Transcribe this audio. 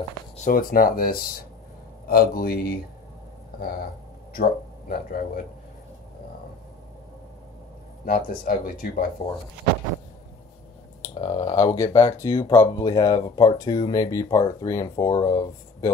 So it's not this ugly, not drywood, not this ugly 2x4. I will get back to you, probably have a part 2, maybe part 3 and 4 of